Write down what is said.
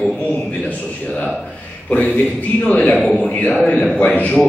Común de la sociedad, por el destino de la comunidad en la cual yo